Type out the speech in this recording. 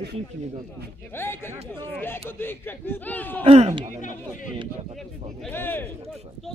Piłki nie dotknął. Ale na kopnięcia takie słabe.